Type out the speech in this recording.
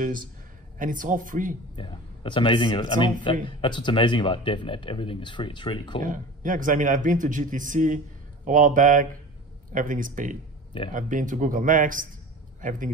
And it's all free. Yeah, that's amazing. I mean, that's what's amazing about DevNet. Everything is free. It's really cool. Yeah, because I mean, I've been to GTC a while back. Everything is paid. Yeah. I've been to Google Next. Everything